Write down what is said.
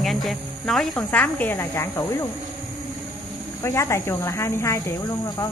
Nghe anh chị em, nói với con xám kia là trạng tuổi luôn. Có giá tại trường là 22 triệu luôn rồi con.